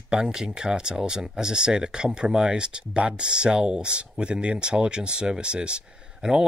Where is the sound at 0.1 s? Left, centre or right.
Centre.